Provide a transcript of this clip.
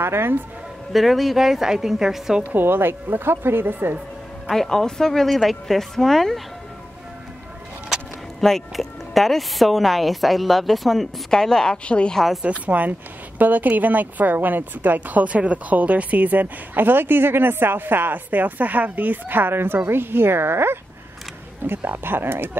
Patterns. Literally, you guys, I think they're so cool. Like, look how pretty this is. I also really like this one. Like, that is so nice. I love this one. Skyla actually has this one. But look at even like for when it's like closer to the colder season. I feel like these are gonna sell fast. They also have these patterns over here. Look at that pattern right there.